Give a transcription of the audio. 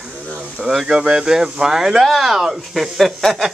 Let's go back there and find out.